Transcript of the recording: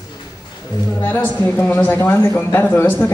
Recordaros que, como nos acaban de contar, todo esto.